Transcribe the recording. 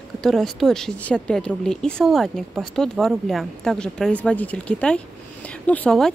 Которая стоит 65 рублей, и салатник по 102 рубля. Также производитель Китай. Ну, салатник.